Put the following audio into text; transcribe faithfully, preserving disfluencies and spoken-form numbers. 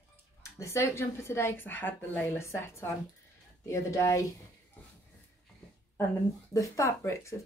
The soak jumper today because I had the Layla set on the other day, and the, the fabrics have